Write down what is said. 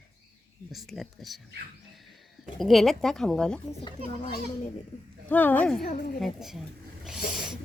बसल्यात कशा. गेल्यात त्या खामगावला? हां, अच्छा.